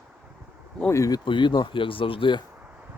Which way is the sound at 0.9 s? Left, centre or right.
Left.